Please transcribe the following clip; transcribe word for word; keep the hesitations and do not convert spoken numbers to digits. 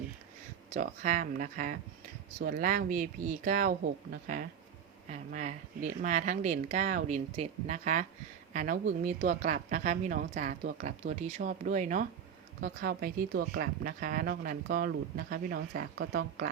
เจาะข้ามนะคะ ส่วนล่าง วี ไอ พี เก้าหก นะคะ อ่ามามาทั้งเด่น เก้า เด่น เจ็ด นะคะอ่าน้องผึ่งมีตัวกลับนะคะ พี่น้องจ๋าตัวกลับตัวที่ชอบด้วยเนาะก็เข้าไปที่ตัวกลับนะคะ นอกนั้นก็หลุดนะคะ พี่น้องจ๋าก็ต้องกลับ